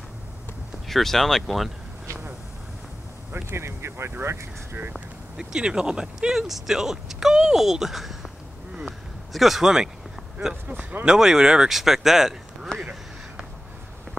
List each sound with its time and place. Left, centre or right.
0.8 s speech: centre
3.4 s speech: right
5.4 s speech: centre
11.1 s speech: centre
12.7 s speech: centre